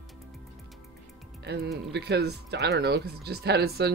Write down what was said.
And because, I don't know, because it just had a sudden